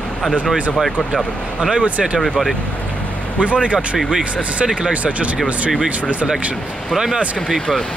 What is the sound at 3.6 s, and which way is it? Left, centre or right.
Speech, right.